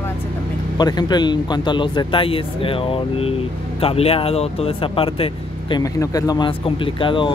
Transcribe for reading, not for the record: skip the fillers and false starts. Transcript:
Avance también. Por ejemplo, en cuanto a los detalles o el cableado, toda esa parte que imagino que es lo más complicado.